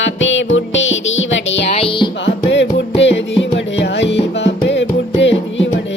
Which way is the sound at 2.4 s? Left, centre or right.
Left.